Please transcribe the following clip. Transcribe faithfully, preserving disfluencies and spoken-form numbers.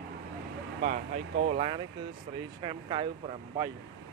បាទហើយ Corolla នេះគឺស៊េរីឆ្នាំកៅសិបប្រាំបី។